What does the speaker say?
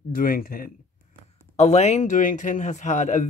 Dorrington. Elaine Dorrington has had a